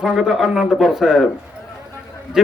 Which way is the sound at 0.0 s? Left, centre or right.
Centre.